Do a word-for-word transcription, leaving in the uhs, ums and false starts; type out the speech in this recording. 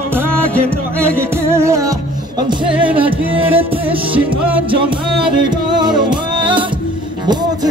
하게 너에게 끌려 언제나 그랬듯이 먼저 말을 걸어와. 모든.